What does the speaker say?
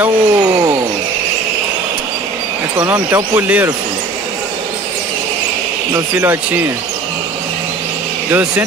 O... É que é o nome? Até o puleiro, filho. Meu filhotinho. Deu.